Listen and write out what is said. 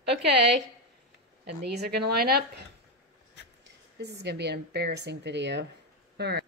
Okay. And these are going to line up. This is going to be an embarrassing video. All right.